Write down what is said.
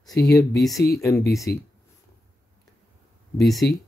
See here BC and BC, BC.